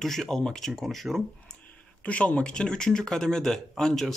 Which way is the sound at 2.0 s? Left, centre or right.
Left.